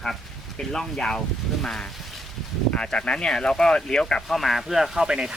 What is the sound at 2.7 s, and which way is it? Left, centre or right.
Speech, centre.